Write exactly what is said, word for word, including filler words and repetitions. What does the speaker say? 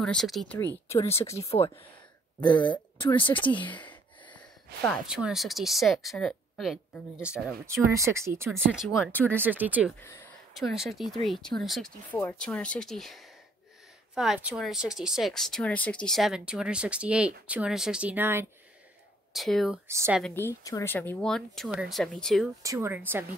hundred sixty-three, two hundred sixty-four, two hundred sixty-five, two hundred sixty-six, okay, let me just start over. two hundred sixty, two hundred sixty-one, two hundred sixty-two, two hundred sixty-three, two hundred sixty-four, two hundred sixty-five, two hundred sixty-six, two hundred sixty-seven, two hundred sixty-eight, two hundred sixty-nine, two seventy, two hundred seventy-one, two hundred seventy-two, two hundred seventy.